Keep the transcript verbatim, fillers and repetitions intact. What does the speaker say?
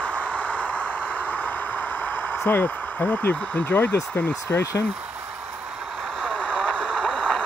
So I hope, I hope you've enjoyed this demonstration.